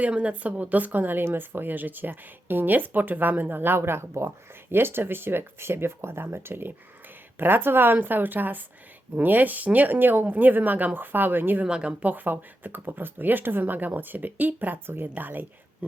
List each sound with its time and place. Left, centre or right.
0.1 s speech: right
11.6 s speech: centre
12.1 s speech: right